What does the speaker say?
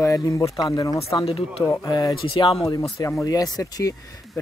È l'importante, nonostante tutto ci siamo, dimostriamo di esserci.